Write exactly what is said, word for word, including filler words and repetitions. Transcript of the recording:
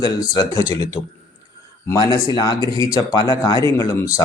ശ്രദ്ധ ചെലുത്തും. മനസ്സിൽ ആഗ്രഹിച്ച പല കാര്യങ്ങളും.